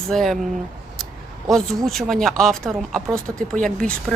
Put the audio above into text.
озвучування автором, а просто, типу, як більш.